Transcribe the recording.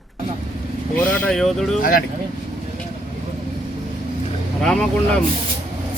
పోరాట యోధుడు, రామగుండం.